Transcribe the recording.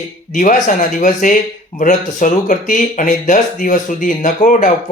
દિવાસાના દિવસે વ્રત શરૂ કરતી અને 10 દિવસ સુધી નકોરડા.